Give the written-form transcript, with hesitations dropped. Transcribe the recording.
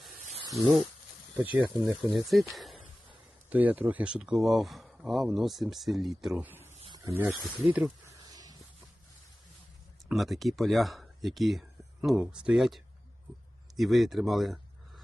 Ну, по-чесному, не фунгіцид, то я трохи шуткував, а вносимо селітру. Аміачну селітру на такі поля, які, ну, стоять і витримали.